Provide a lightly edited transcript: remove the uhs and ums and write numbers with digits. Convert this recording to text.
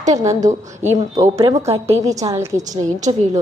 Actor నందు ఈ ఓ ప్రముఖ టీవీ ఛానల్కి ఇచ్చిన ఇంటర్వ్యూలో.